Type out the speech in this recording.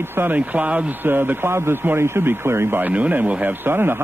Sun and clouds. The clouds this morning should be clearing by noon, and we'll have sun and a